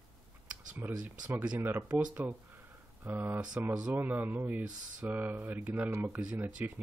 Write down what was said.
С магазина Аэропостал, с Амазона, ну и с оригинального магазина Техник.